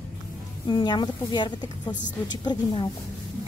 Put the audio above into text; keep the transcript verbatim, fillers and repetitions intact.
Няма да повярвате какво се случи преди малко.